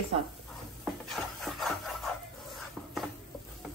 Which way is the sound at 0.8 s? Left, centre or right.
Centre.